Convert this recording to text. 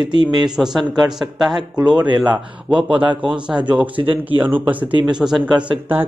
में श्वसन कर सकता है? क्लोरेला। वह पौधा कौन सा है जो ऑक्सीजन की अनुपस्थिति में श्वसन कर सकता है?